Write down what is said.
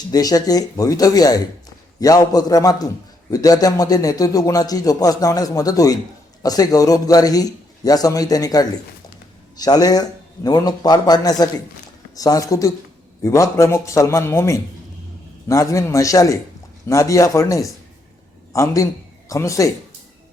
देशाचे भवितव्य आहे. या उपक्रमातून विद्यार्थ्यांमध्ये नेतृत्व गुणाची जोपासना होण्यास मदत होईल, असे गौरवोद्गारही यासमयी त्यांनी काढले. शालेय निवडणूक पार पाडण्यासाठी सांस्कृतिक विभाग प्रमुख सलमान मोमीन, नाझमीन मशाले, नादिया फडणीस, आमदीन खमसे.